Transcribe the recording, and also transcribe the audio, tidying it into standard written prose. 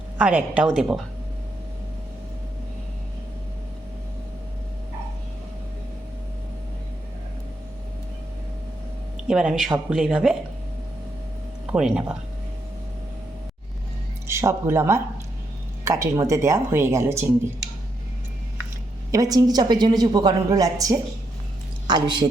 আর একটাও দেব। এবার আমি সবগুলো এইভাবে করে নেব। সবগুলো আমার কাঠির মধ্যে দেওয়া হয়ে গেল চিংড়ি। এবার চিংড়ি চপের জন্য যে উপকরণগুলো লাগছে, আলু সেদ্ধ।